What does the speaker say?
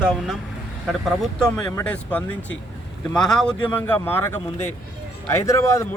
ఉన్నాం. కానీ ప్రభుత్వం ఎమ్మటే స్పందించి ఇది మహా ఉద్యమంగా మారక ముందే హైదరాబాద్.